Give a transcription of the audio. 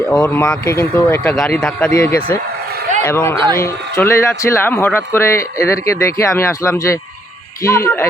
ওর মাকে কিন্তু একটা গাড়ি ধাক্কা দিয়ে গেছে এবং আমি চলে যাচ্ছিলাম, হঠাৎ করে এদেরকে দেখে আমি আসলাম যে কি।